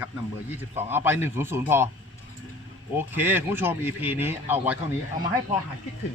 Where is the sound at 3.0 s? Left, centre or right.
Centre.